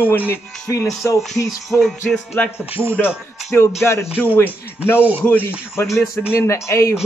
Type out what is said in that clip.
Doing it, feeling so peaceful, just like the Buddha. Still gotta do it, no hoodie, but listening to A.